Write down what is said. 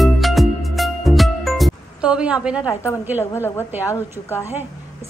तो अभी यहाँ पे ना रायता बनके लगभग लगभग तैयार हो चुका है।